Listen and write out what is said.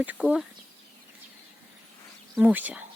Муся.